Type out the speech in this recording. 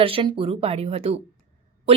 દર્શન પૂરું પાડ્યું હતું.